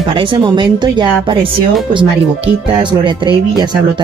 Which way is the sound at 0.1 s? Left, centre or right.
Right.